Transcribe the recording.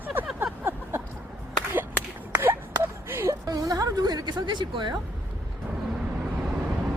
그럼 오늘 하루 종일 이렇게 서 계실 거예요?